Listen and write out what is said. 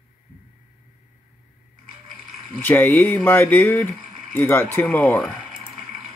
JE, my dude, you got two more.